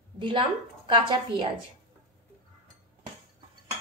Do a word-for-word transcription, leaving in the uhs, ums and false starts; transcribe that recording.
দিলাম কাঁচা পেঁয়াজ।